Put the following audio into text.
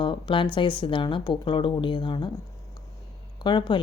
Plant size ഇതാണ്, പൂക്കളോട് കൂടിയതാണ്. കുഴപ്പമില്ല.